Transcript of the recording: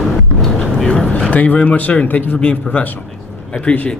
Thank you very much, sir, and thank you for being professional. I appreciate it.